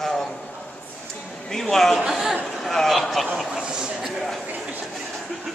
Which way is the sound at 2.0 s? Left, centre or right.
Centre.